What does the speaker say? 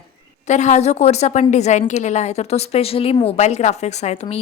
तर हा जो कोर्स आपण डिझाईन केलेला आहे, तर तो specially mobile graphics आहे. तुम्ही.